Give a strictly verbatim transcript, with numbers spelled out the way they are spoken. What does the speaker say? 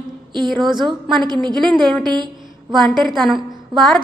ఈరోజు మనకి మిగిలిందేమిటి? ఒంటరితనం. వార.